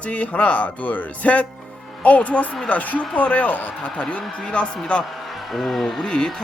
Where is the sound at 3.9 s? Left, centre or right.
Left.